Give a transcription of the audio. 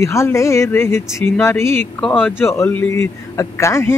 हले रे छिनरी कजली काहे।